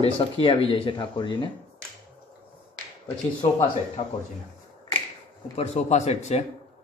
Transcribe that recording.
બે સખી આવી જાય છે ઠાકોરજીને. પછી સોફા સેટ ઠાકોરજીના, ઉપર સોફા સેટ છે.